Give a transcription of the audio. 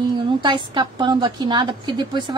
Não tá escapando aqui nada, porque depois você vai